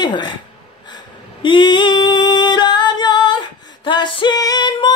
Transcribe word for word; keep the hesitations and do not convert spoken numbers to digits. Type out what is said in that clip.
이라면 다시.